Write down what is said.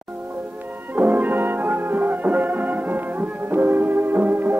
(no speech)